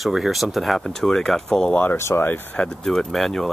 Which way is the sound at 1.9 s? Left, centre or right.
Left.